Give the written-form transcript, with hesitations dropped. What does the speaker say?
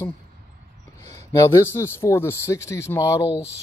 Now this is for the 60s models.